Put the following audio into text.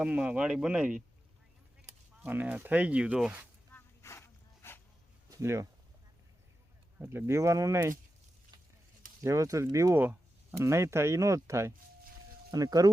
ગામમાં વાડી બનાવી અને થઈ ગયું. જો લ્યો, એટલે બીવાનું નહીં. જે વસ્તુ બીવો અને નહીં થાય એ નો જ થાય અને કરવું.